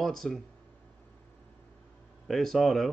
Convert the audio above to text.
Watson. Base auto.